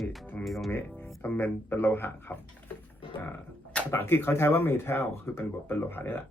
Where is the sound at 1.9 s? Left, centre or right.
Left.